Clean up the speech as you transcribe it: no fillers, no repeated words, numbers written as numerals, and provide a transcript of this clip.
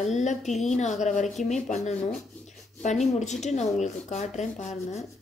நல்லா க்ளீன் ஆகிற வரைக்குமே பண்ணணும். பண்ணி முடிச்சுட்டு நான் உங்களுக்கு காட்டுறேன் பாருங்கள்.